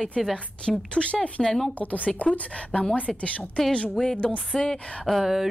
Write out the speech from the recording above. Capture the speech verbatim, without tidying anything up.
Été vers ce qui me touchait finalement quand on s'écoute. Ben moi, c'était chanter, jouer, danser, euh,